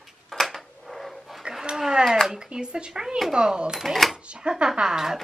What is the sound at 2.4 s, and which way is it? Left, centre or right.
Speech, right.